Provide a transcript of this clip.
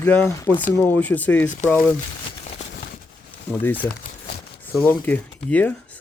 Для поціновувачів цієї справи. О, дивіться, соломки є.